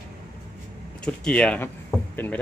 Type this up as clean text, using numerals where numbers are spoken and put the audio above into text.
ชุดเกียร์นะครับ เป็นไปได้